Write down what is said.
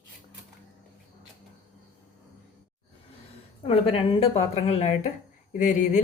നമ്മളിപ്പോൾ രണ്ട് പാത്രങ്ങളിലായിട്ട് ഇതേ രീതിയിൽ.